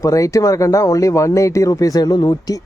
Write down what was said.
അപ്പോൾ റേറ്റ് മറക്കണ്ട, ഓൺലി 180 റുപ്പീസേ ഉള്ളൂ. നൂറ്റി